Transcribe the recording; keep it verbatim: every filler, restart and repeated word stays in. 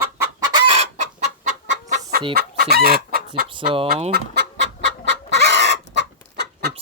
สิบ สิบเอ็ด สิบสอง สิบ